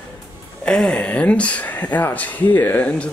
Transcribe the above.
And out here into